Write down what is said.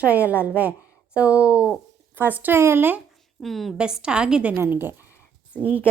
Trial ಅಲ್ವೇ, so first ಟ್ರಯಲ್ಲೇ best ಆಗಿದೆ ನನಗೆ. ಈಗ.